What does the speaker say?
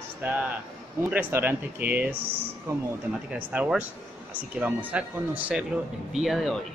Está un restaurante que es como temática de Star Wars, así que vamos a conocerlo el día de hoy.